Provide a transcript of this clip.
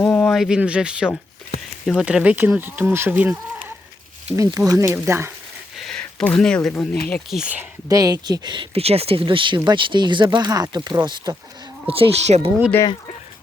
Ой, він вже все. Його треба викинути, тому що він погнив, да. Погнили вони якісь деякі під час тих дощів. Бачите, їх забагато просто. Оце ще буде.